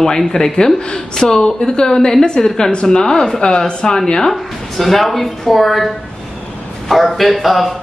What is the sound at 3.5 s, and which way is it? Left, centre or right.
Speech, left.